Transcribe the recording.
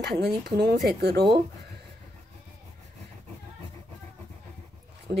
당연히 분홍색으로. 근데